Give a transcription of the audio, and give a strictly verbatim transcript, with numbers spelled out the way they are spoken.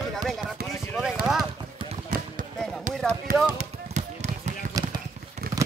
Venga, rapidísimo, venga, va. Venga, muy rápido.